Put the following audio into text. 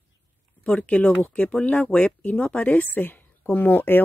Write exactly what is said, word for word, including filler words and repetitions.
Porque lo busqué por la web y no aparece como.